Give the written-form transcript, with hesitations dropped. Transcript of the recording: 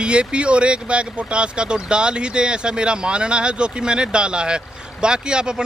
DAP और एक bag potash का तो डाल ही दें, ऐसा मेरा मानना है, जो कि मैंने डाला है। बाकी आप अपने